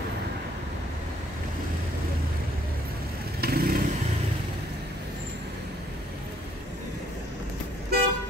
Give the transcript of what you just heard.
(no speech)